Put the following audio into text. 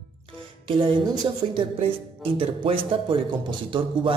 Que la denuncia fue interpuesta por el compositor cubano.